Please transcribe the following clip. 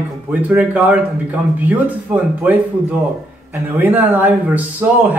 Completely recovered and become beautiful and playful dog. And Elina and I were so